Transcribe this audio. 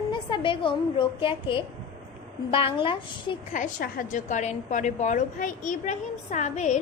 বেগম রোকেয়াকে বাংলা শিক্ষায় সাহায্য করেন। পরে বড় ভাই ইব্রাহিম সাবের।